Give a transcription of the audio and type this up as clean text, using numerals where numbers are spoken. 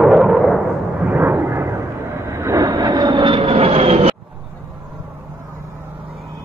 (no speech)